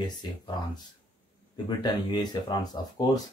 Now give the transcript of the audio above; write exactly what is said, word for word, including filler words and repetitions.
S A, France. The Britain, U S A, France, of course.